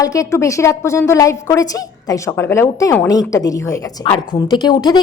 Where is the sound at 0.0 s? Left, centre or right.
Centre.